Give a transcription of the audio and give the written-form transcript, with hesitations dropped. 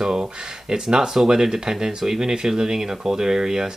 So it's not so weather dependent. So even if you're living in a colder area,